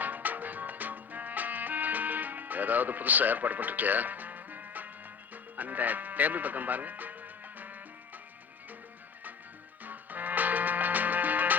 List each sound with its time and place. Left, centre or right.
0.0 s music: right
9.8 s music: right